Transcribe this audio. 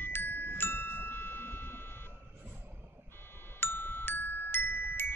(no speech)